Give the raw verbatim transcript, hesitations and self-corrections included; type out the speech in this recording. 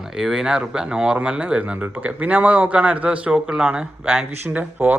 എഴുപതിനായിരം റുപ്യ നോർമലിന് വരുന്നുണ്ട്. ഓക്കെ, പിന്നെ നമ്മൾ നോക്കുകയാണെങ്കിൽ അടുത്ത സ്റ്റോക്കുള്ളതാണ് വാങ്ക്വിഷിന്റെ ഫോർ.